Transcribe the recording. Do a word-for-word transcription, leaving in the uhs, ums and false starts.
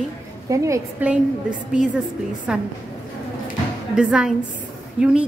Can you explain this pieces, please, and designs, unique?